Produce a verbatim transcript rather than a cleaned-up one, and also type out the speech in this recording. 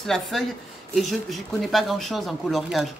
La feuille et je ne connais pas grand-chose en coloriage.